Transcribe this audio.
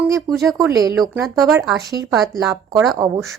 সঙ্গে পূজা করলে লোকনাথ বাবার আশীর্বাদ লাভ করা অবশ্য।